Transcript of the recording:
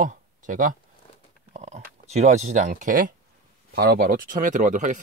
제가 지루하시지 않게 바로바로 추첨에 들어가도록 하겠습니다.